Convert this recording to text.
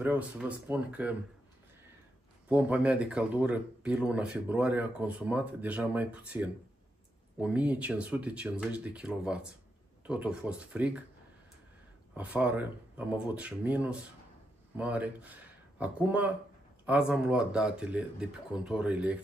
Vreau să vă spun că pompa mea de căldură pe luna februarie a consumat deja mai puțin, 1550 de kW. Tot a fost frig afară, am avut și minus mare. Acum, azi am luat datele de pe contorul electric.